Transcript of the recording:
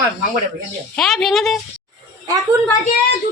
হ্যাঁ, ভেঙে দে। এখন বাজে।